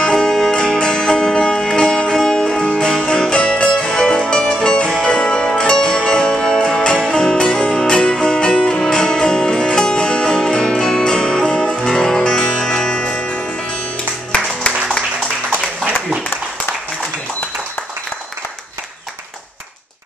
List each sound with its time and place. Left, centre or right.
0.0 s music: centre